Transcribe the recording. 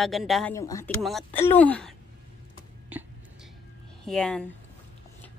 Gandahan yung ating mga talong. Yan.